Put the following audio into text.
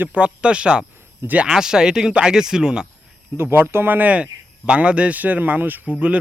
যে প্রত্যাশা, যে আশা, এটা কিন্তু আগে ছিল না। কিন্তু বর্তমানে বাংলাদেশের মানুষ ফুটবলের